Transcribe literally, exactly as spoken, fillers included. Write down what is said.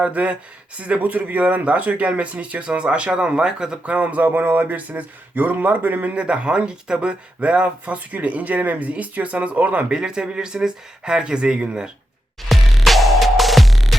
Siz de bu tür videoların daha çok gelmesini istiyorsanız aşağıdan like atıp kanalımıza abone olabilirsiniz. Yorumlar bölümünde de hangi kitabı veya fasikülü incelememizi istiyorsanız oradan belirtebilirsiniz. Herkese iyi günler.